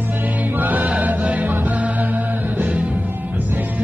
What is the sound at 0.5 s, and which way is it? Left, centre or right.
Music, right.